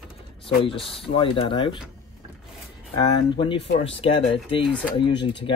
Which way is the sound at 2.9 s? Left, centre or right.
Centre.